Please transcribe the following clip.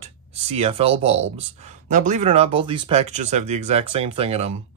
CFL bulbs. Now, believe it or not, both these packages have the exact same thing in them.